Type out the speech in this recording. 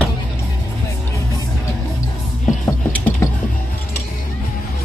(no speech)